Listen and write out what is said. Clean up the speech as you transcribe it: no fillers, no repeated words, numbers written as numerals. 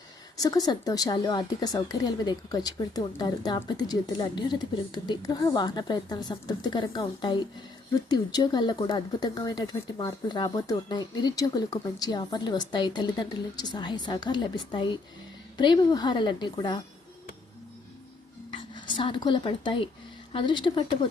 సుఖ సంతోషాలు, ఆర్థిక సౌకర్యాల మీద ఎక్కువ ఖర్చు పెడుతూ ఉంటారు. దాంపత్య జీవితంలో అన్యోన్యత పెరుగుతుంది. గృహ వాహన ప్రయత్నాలు సంతృప్తికరంగా ఉంటాయి. వృత్తి ఉద్యోగాల్లో కూడా అద్భుతమైనటువంటి మార్పులు రాబోతూ ఉన్నాయి. నిరుద్యోగులకు మంచి ఆఫర్లు వస్తాయి. తల్లిదండ్రుల నుంచి సహాయ సహకారాలు లభిస్తాయి. ప్రేమ వ్యవహారాలన్నీ కూడా సానుకూల పడతాయి. అదృష్టం పట్టబోతున్న.